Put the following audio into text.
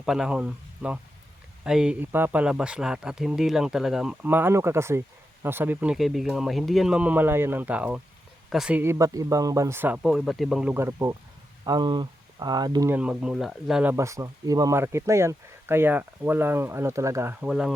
Panahon, no, ay ipapalabas lahat at hindi lang talaga maano ka kasi, ang sabi po ni kaibigan ama, hindi yan mamamalayan ng tao kasi iba't ibang bansa po, iba't ibang lugar po ang dun yan magmula, lalabas, no, ima-market na yan. Kaya walang ano talaga, walang.